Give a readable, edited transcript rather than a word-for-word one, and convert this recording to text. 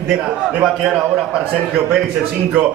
Le va a quedar ahora para Sergio Pérez el 5.